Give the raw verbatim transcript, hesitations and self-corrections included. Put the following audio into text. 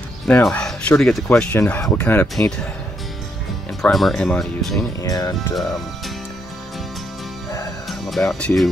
Now, sure to get the question, what kind of paint and primer am I using? And um, I'm about to